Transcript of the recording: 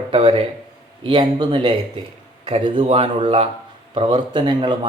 പ്പെട്ടവരെ ഈ അൻപ് നിലയത്തെ കരുതുവാനുള്ള പ്രവർത്തനങ്ങളുമായി.